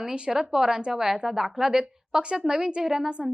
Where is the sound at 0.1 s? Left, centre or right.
Right.